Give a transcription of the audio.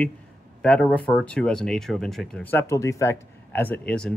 Better referred to as an atrioventricular septal defect, as it is in